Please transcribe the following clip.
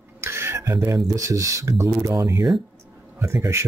And then this is glued on here. I think I should.